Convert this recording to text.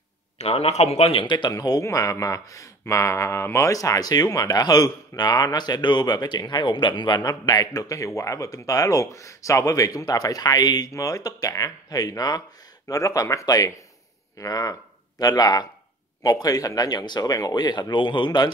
Đó, nó không có những cái tình huống mà mới xài xíu mà đã hư. Đó, nó sẽ đưa về cái trạng thái ổn định và nó đạt được cái hiệu quả về kinh tế luôn. So với việc chúng ta phải thay mới tất cả thì nó rất là mắc tiền. Đó. Nên là một khi Thịnh đã nhận sửa bàn ủi thì Thịnh luôn hướng đến.